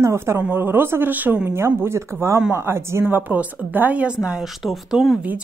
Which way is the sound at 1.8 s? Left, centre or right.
Right.